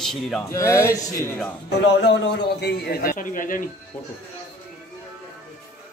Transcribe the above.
Shri Ram, Jai Shri Ram. Low, low, low, low, अग्गें। Photo.